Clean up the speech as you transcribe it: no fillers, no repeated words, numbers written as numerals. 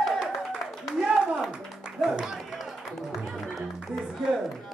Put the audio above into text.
Yeah, man. Look. This girl.